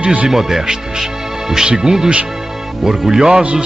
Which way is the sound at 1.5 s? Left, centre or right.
Right.